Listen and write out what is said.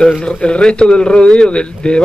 El resto del rodeo de